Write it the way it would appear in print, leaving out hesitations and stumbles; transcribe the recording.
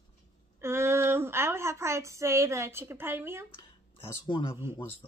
I would have probably say the chicken patty meal. That's one of them. What's the